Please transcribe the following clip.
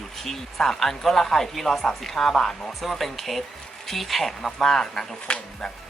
อยู่ที่ 3 อันก็ราคาอยู่ที่ 135 บาทเนอะซึ่งมันเป็นเคสที่แข็งมากๆนะทุกคนแบบ